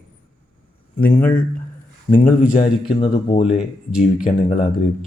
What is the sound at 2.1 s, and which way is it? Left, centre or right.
Speech, left.